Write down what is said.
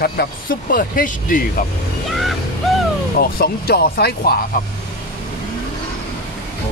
ชัดแบบ Super HD ครับ ออก 2 จอซ้ายขวาครับ